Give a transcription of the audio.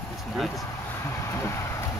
It's nice.